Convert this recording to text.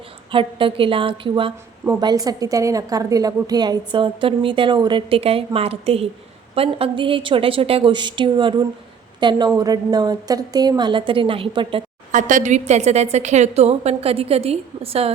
हट्ट केला किंवा मोबाईलसाठी त्याने नकार दिला कुठे यायचं, तर मी त्याला ओरडते काय, मारतेही. पण अगदी हे छोट्या छोट्या गोष्टींवरून त्यांना ओरडणं, तर ते मला तरी नाही पटत. आता द्वीप त्याचं त्याचं खेळतो, पण कधी कधी असं.